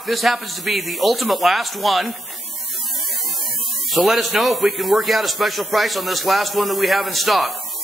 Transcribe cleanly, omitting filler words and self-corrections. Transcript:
This happens to be the ultimate last one. So let us know if we can work out a special price on this last one that we have in stock.